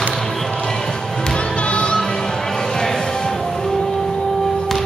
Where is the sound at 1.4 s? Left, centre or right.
Left.